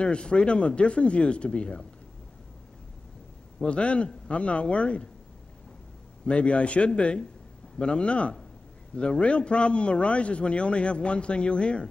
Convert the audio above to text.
There's freedom of different views to be held. Well, then I'm not worried. Maybe I should be, but I'm not. The real problem arises when you only have one thing you hear.